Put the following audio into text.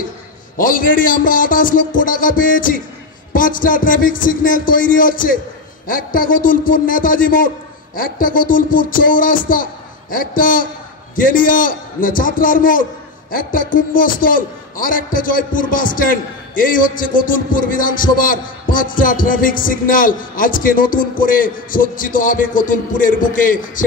Already আমরা 28 লক্ষ টাকা পেয়েছি। 5টা ট্রাফিক সিগন্যাল তৈরি হচ্ছে, একটা কোতুলপুর নেতাজি মোড়, একটা কোতুলপুর চৌরাস্তা, একটা গেলিয়া ছাত্রার মোড়, একটা কুম্ভস্থল, আর একটা জয়পুর বাস স্ট্যান্ড। এই হচ্ছে কোতুলপুর বিধানসভার 5টা ট্রাফিক সিগন্যাল আজকে নতুন করে সজ্জিত হবে কোতুলপুরের বুকে।